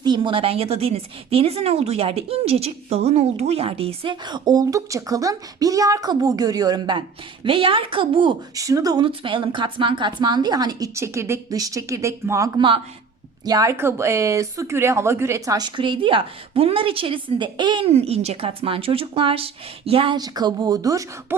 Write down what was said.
Diyeyim buna ben ya da deniz. Denizin olduğu yerde incecik, dağın olduğu yerde ise oldukça kalın bir yer kabuğu görüyorum ben. Ve yer kabuğu, şunu da unutmayalım, katman katman diye hani iç çekirdek, dış çekirdek, magma, yer kabuğu, su küre, hava küre, taş küreydi ya. Bunlar içerisinde en ince katman çocuklar yer kabuğudur.